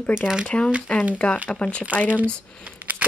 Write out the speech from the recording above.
Downtown and got a bunch of items.